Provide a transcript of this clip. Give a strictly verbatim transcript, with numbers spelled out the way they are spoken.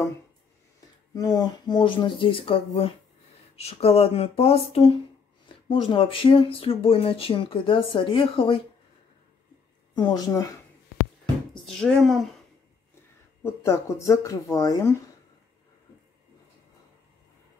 Но можно здесь как бы шоколадную пасту. Можно вообще с любой начинкой, да, с ореховой. Можно с джемом. Вот так вот закрываем.